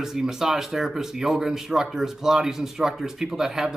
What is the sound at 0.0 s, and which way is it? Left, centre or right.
Speech, centre.